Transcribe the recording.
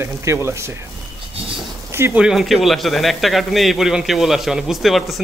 দেখেন কেবল আসছে, কি পরিমাণ কেবল আসছে দেখেন, একটা কার্টুনে এই পরিমাণ কেবল আসছে, মানে বুঝতে পারতেছেন।